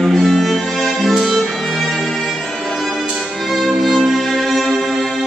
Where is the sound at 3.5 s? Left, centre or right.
Centre.